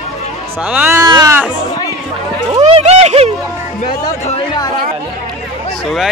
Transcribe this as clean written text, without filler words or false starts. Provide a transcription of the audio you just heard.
शाबाश। मैं तो। सो।